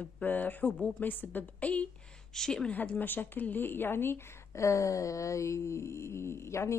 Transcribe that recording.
حبوب، ما يسبب اي شيء من هذه المشاكل اللي يعني.